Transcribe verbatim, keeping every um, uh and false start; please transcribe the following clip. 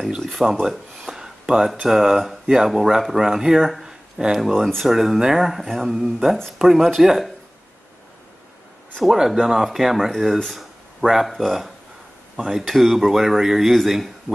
I usually fumble it. But uh, yeah, we'll wrap it around here and we'll insert it in there, and that's pretty much it. So what I've done off camera is wrap the my tube or whatever you're using.